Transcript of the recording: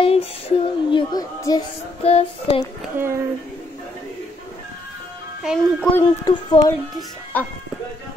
I'll show you just a second. I'm going to fold this up.